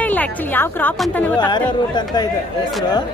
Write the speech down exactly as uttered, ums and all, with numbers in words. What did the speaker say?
ಇಲ್ಲ ಆಕ್ಚುಲಿ ಯಾವ ಕ್ರಾಪ್ ಅಂತಾನೆ ಗೊತ್ತಾಗ್ತಿಲ್ಲ. ರೂಟ್ ಅಂತ ಇದೆ ಹೆಸರು.